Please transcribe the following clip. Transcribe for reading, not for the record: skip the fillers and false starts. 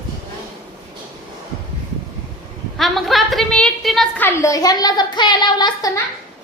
हा, मग रात्री मी एकटीनच खाल्लं. ह्यांना जर खायला लावलं असतं ना.